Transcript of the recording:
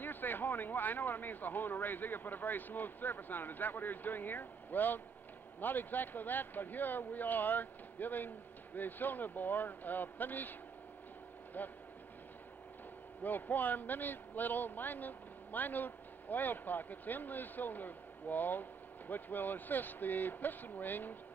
You say honing. Well, I know what it means to hone a razor. You put a very smooth surface on it. Is that what he's doing here? Well, not exactly that, but here we are giving the cylinder bore a finish that will form many little minute oil pockets in the cylinder walls, which will assist the piston rings.